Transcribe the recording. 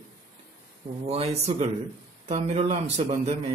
വയസ്സുകൾ തമ്മിലുള്ള അംശബന്ധം.